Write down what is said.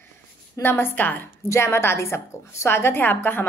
नमस्कार, जय माता दी सबको। स्वागत है आपका।